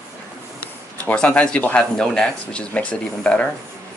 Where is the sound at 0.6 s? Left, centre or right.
Centre.